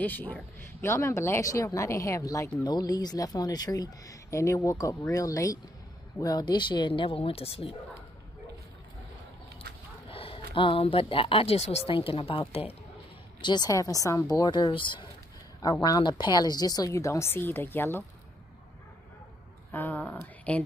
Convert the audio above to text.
This year. Y'all remember last year when I didn't have like no leaves left on the tree and it woke up real late? Well, this year it never went to sleep. But I just was thinking about that. Just having some borders around the pallets just so you don't see the yellow. And